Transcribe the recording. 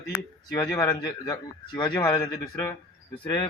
शिवाजी महाराजांचे दुसरे.